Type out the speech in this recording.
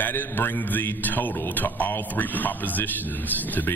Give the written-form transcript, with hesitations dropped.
That is bring the total to all three propositions to be.